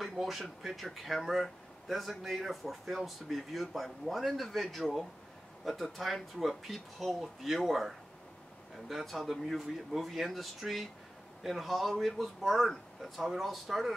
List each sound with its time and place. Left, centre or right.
0.0 s speech: centre